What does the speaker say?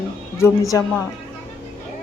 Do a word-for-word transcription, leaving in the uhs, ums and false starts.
জমি জমা।